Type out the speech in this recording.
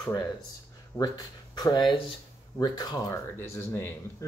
Prez. Rick Prez Ricard is his name.